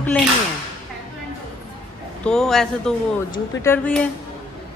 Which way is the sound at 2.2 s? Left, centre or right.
Centre.